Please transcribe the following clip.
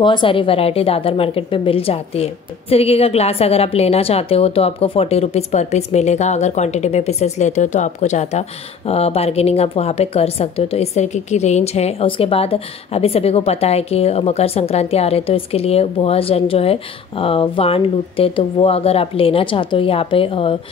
बहुत सारी variety Dadar market में मिल जाती है। इस तरीके का ग्लास अगर आप लेना चाहते हो तो आपको 40 रुपीज़ पर पीस मिलेगा। अगर क्वांटिटी में पीसेस लेते हो तो आपको ज़्यादा बार्गेनिंग आप वहाँ पे कर सकते हो। तो इस तरीके की रेंज है। उसके बाद अभी सभी को पता है कि मकर संक्रांति आ रहे तो इसके लिए बहुत जन जो है वान लूटते, तो वो अगर आप लेना चाहते हो यहाँ पे।